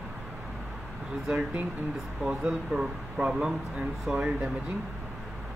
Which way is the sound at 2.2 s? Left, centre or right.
Centre.